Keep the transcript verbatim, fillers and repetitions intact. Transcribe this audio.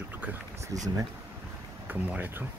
Тук слизаме към морето.